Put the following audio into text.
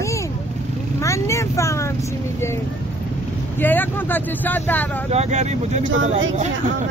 این من نمی‌فهمم چی می‌گه. گریه کن تا چشات دراد. کیا کہہ رہی ہے، مجھے نہیں پتا لگ رہا۔